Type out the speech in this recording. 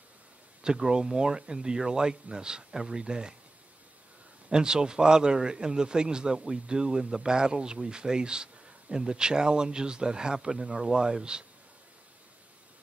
to grow more into your likeness every day. And so, Father, in the things that we do, in the battles we face, in the challenges that happen in our lives,